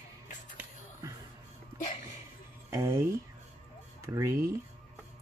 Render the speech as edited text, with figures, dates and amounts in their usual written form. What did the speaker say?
A, 3.